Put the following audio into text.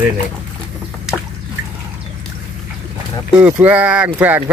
Ini. Bang, bang.